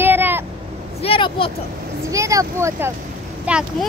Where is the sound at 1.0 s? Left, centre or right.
Left.